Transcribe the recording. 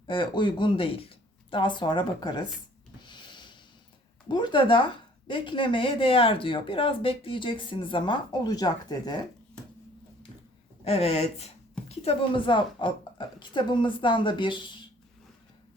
Uygun değil. Daha sonra bakarız. Burada da beklemeye değer diyor. Biraz bekleyeceksiniz ama olacak dedi. Evet. Kitabımızdan da bir